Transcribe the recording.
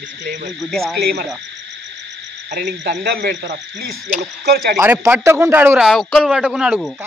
Disclaimer. అరే నీకు దండం పెడతారా ప్లీజ్, ఒక్కరు చాటి. అరే పట్టకుండా అడుగురా, ఒక్కరు పట్టకుండా అడుగు.